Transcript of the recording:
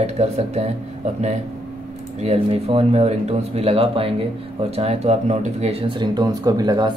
कर सकते हैं अपने Realme phone में और रिंगटोन्स भी लगा पाएंगे। और चाहें तो आप नोटिफिकेशंस रिंगटोन्स को भी लगा।